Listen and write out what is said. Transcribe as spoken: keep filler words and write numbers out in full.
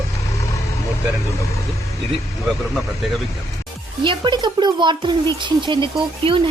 మూర్తి అనేది ఉండకూడదు. ఇది యువకులకు నా ప్రత్యేక విజ్ఞప్తి. ఎప్పటికప్పుడు వార్తలను వీక్షించేందుకు క్యూ.